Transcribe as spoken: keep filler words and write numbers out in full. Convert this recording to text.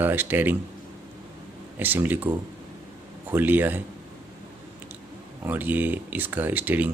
Steering assembly को खोल लिया है और ये इसका स्टीयरिंग।